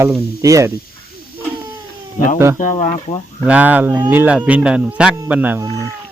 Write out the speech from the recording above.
હાલવાની તૈયારી. તો લાલ ને લીલા ભીંડાનું શાક બનાવવાનું.